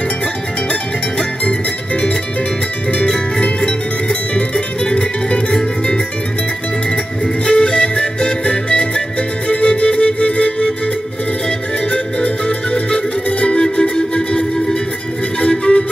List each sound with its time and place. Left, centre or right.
3.3 s music: left
7.5 s music: left
11.9 s music: left